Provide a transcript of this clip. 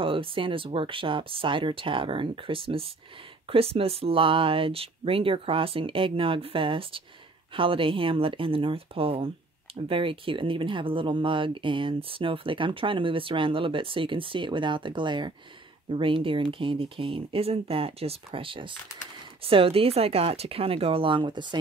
Cove, Santa's Workshop, Cider Tavern, Christmas Lodge, Reindeer Crossing, Eggnog Fest, Holiday Hamlet, and the North Pole. Very cute. And even have a little mug and snowflake. I'm trying to move this around a little bit so you can see it without the glare. The reindeer and candy cane. Isn't that just precious? So these I got to kind of go along with the same.